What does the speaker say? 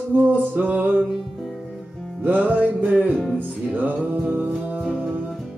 Gozan la inmensidad.